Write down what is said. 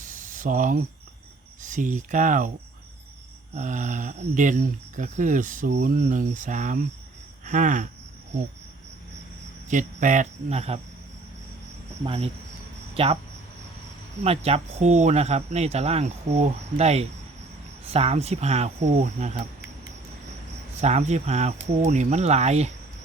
2 4 9เด่นก็คือ 0 1 3 5 6 7 8 นะครับ มานี่ จับ มาจับคู่นะครับ ในตารางคู่ได้35คู่นะครับ35คู่นี่มันหลาย